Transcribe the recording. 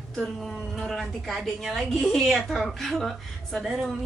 Turun menurun nanti ke adiknya lagi, atau kalau saudara.